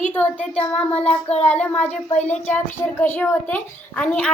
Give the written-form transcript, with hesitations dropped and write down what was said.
लिहित होते तेव्हा मला कळालं माझे पहिलेचे अक्षर कसे होते आणि.